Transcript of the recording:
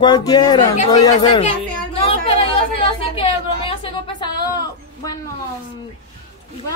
Cualquiera podía ser. No, pero yo soy así que bromeo así algo pesado. Bueno.